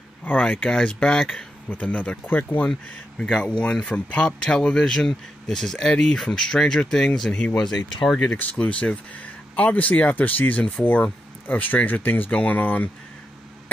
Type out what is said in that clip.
All right, guys, back with another quick one. We got one from Pop Television. This is Eddie from Stranger Things, and he was a Target exclusive. Obviously, after season 4 of Stranger Things going on,